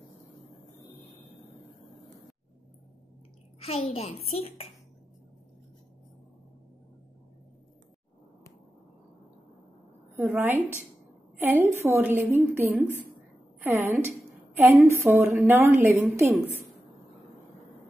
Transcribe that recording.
Hide and seek. Write L for living things and N for non-living things.